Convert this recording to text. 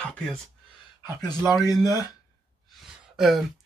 Happy as Larry in there.